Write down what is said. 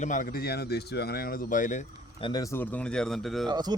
Market ചെയ്യാൻ ഉദ്ദേശിച്ചു. അങ്ങനെ ഞങ്ങൾ ദുബായിൽ എന്റെ ഒരു സുഹൃത്തും കൂടി ചേർന്നിട്ടൊരു.